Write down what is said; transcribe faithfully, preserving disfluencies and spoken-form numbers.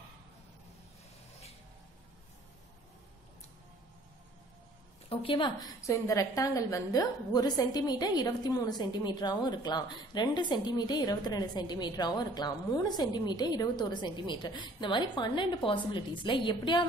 ஓகேவா? ஸோ இந்த ரெக்டாங்கிள் வந்து ஒரு சென்டிமீட்டர் இருபத்தி மூணு சென்டிமீட்டராகவும் இருக்கலாம், ரெண்டு சென்டிமீட்டர் இருபத்தி ரெண்டு சென்டிமீட்டராகவும் இருக்கலாம், மூணு சென்டிமீட்டர் இருபத்தோரு சென்டிமீட்டர். இந்த மாதிரி பன்னெண்டு பாசிபிலிட்டிஸ்ல எப்படியா.